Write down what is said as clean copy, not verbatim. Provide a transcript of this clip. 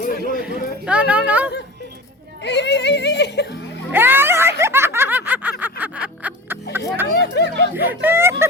নাও নাও নাও। এই।